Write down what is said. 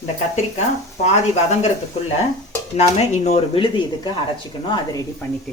இந்த கத்திரிக்காய் பாதி வதங்குறதுக்குள்ள நாம் இன்னொரு விழுது இதுக்கு அரைச்சிக்கணும். அதை ரெடி பண்ணிக்கலாம்.